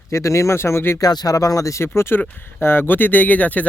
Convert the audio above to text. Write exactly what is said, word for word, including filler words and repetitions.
যেহেতু নির্মাণ সামগ্রীর কাজ সারা বাংলাদেশে প্রচুর গতিতে এগিয়ে যাচ্ছে।